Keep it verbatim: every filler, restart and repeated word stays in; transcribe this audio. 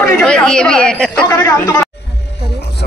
और ये भी है।